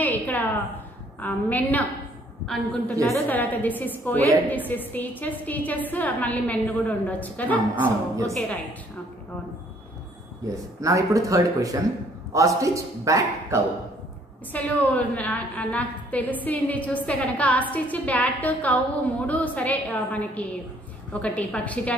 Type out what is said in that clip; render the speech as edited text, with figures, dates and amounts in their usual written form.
ఇక్కడ మెన్ అనుకుంటున్నారు. తర్వాత this is poet, this is teachers, teachers మళ్ళీ మెన్ కూడా ఉండొచ్చు కదా. Okay, right, okay, అవును. ఎస్, నా ఇప్పుడు third question, ostrich, bat, cow. అసలు నాకు తెలిసింది చూస్తే కనుక ostrich, bat, cow మూడు సరే, మనకి ఒకటి పక్షి.